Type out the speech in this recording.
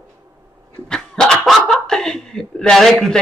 La recluta.